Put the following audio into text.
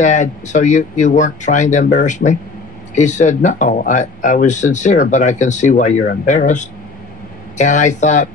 So you weren't trying to embarrass me? He said, no, I was sincere, but I can see why you're embarrassed. And I thought,